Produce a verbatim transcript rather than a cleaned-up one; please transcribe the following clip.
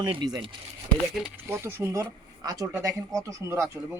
Design. এই দেখেন কত সুন্দর আঁচলটা, দেখেন কত সুন্দর আঁচল এবং।